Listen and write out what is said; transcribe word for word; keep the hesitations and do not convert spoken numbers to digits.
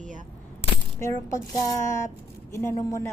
Pero pagka inano mo na.